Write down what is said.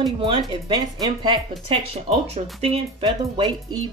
21 Advanced Impact Protection Ultra Thin Featherweight.